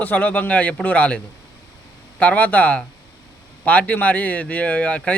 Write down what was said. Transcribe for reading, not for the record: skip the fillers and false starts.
సులభంగా ఎప్పుడూ రాలేదు. తర్వాత పార్టీ మారి.